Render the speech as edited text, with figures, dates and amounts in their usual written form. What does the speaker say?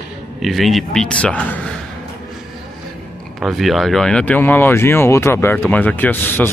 E vende pizza pra viagem. Ó, ainda tem uma lojinha ou outra aberta, mas aqui essas